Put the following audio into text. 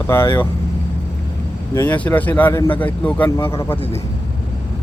Tayo. Yan sila sa ilalim nagaitlogan, mga kalapatid eh.